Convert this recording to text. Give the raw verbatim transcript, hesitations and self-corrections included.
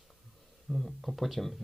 Ну, а потім.